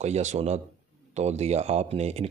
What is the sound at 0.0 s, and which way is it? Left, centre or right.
Speech, right.